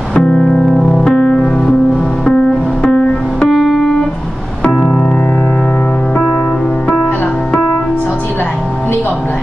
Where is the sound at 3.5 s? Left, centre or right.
Centre.